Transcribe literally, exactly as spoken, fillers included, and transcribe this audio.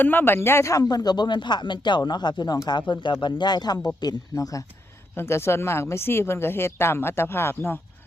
พิ่นมาบรรยายธรรมเพิ่นก็บ่แม่นพระแม่นเจ้าเนาะค่ะพี่น้องค่ะเพิ่นก็บรรยายธรรมบ่เป็นเนาะค่ะเพิ่นก็ส่วนมากแม่ชีเพิ่นก็เฮ็ดตามอัตภาพเนาะ